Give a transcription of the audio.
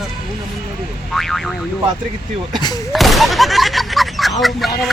ಪಾತ್ರೆಗಿತ್ತೀವು.